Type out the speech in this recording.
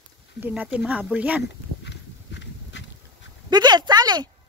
Hindi natin mahabol yan. Bigil, Sally!